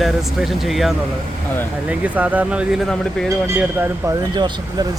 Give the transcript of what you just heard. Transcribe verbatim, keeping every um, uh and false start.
Registration ചെയ്യാന്നുള്ളത്. അതെ. അല്ലെങ്കിൽ സാധാരണ രീതിയിൽ നമ്മളിപ്പോൾ ഏത് വണ്ടി എടുത്താലും പതിനഞ്ച് വർഷത്തിന്റെ.